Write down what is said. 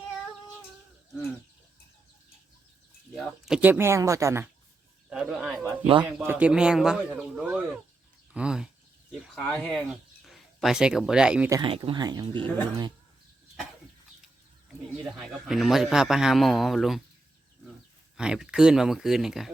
เดี๋ยว ก็เจ็บแฮงบ่เจ้าน่ะ ถามด้วยอ้ายว่า บ่ เจ็บแฮงบ่ เจ็บแฮงบ่ โดย โดย โอ้ย เจ็บขาแฮง ไปไสก็บ่ได้ มีแต่ไห้กับไห้น้องบีบ่ลุงเอ้ย มีแต่ไห้กับไห้ เป็นหมอสิพาไปหาหมอบ่ลุง ไห้เบิดคืนว่าเมื่อคืนนี่กะ